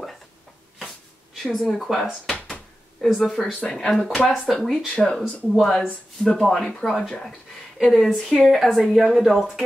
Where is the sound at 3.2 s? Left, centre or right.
Centre.